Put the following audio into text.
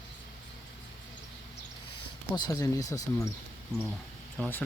꽃 사진이 있었으면 뭐 좋았을.